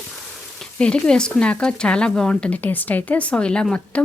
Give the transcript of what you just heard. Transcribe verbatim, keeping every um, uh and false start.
పెరుగు వేసుకున్నాక చాలా బాగుంటుంది టేస్ట్ అయితే. సో ఇలా మొత్తం.